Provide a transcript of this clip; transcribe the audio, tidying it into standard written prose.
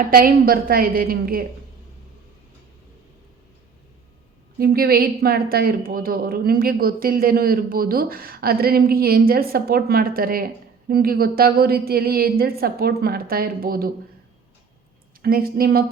Time ಬರ್ತಾ ಇದೆ ನಿಮಗೆ. ನಿಮಗೆ ವೆಯ್ಟ್ ಮಾಡ್ತಾ ಇರ್ಬೋದು ಅವರು, ನಿಮಗೆ ಗೊತ್ತಿಲ್ಲದೇನೂ ಇರ್ಬೋದು. ಆದರೆ ನಿಮಗೆ ಏಂಜಲ್ಸ್ ಸಪೋರ್ಟ್ ಮಾಡ್ತಾರೆ. ನಿಮಗೆ ಗೊತ್ತಾಗೋ ರೀತಿಯಲ್ಲಿ ಏಂಜಲ್ಸ್ ಸಪೋರ್ಟ್ ಮಾಡ್ತಾ ಇರ್ಬೋದು. ನೆಕ್ಸ್ಟ್ ನಿಮ್ಮ.